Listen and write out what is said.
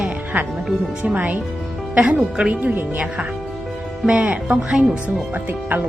หันมาดูหนูใช่ไหม แต่ถ้าหนูกรี๊ดอยู่อย่างเงี้ยค่ะ แม่ต้องให้หนูสงบอติอารมณ์